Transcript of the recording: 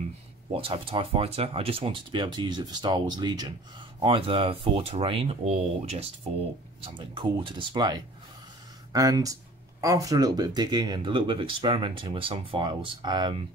what type of TIE fighter. I just wanted to be able to use it for Star Wars Legion, either for terrain or just for something cool to display. And after a little bit of digging and a little bit of experimenting with some files,